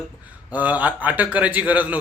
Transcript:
अटक करायची गरज नव्हती.